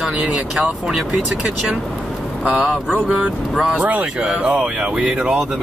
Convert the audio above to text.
Done eating at California Pizza Kitchen. Real good. Roz, really good. Oh yeah, we ate at all of them.